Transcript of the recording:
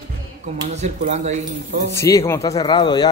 Como anda circulando ahí en todo. Sí, como está cerrado ya.